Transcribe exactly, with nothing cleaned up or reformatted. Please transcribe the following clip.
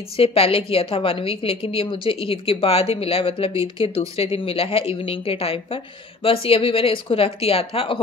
से पहले किया था वन वीक, लेकिन ये मुझे ईद के बाद ही मिला है, मतलब ईद के दूसरे दिन मिला है इवनिंग के टाइम पर। बस ये अभी मैंने इसको रख दिया था।